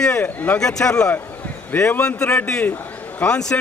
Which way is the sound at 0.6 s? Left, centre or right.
Centre.